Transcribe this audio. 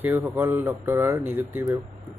সেইসকল ডক্তৰৰ নিযুক্তিৰ।